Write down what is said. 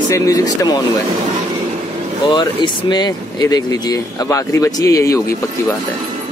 इससे music system on हुआ है और इसमें ये देख लीजिए, अब आखिरी बची है, यही होगी, पक्की बात है।